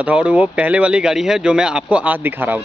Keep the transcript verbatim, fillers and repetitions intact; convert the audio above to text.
था और वो पहले वाली गाड़ी है जो मैं आपको आज दिखा रहा हूँ।